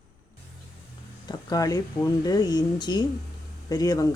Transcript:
தக்காளி, பூண்டு, இஞ்சி, பெரிய வெங்காயம்.